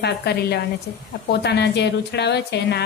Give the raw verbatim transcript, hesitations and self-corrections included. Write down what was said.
ભાગ કરી લેવાના છે. આ પોતાના જે રૂછડા હોય છે એના.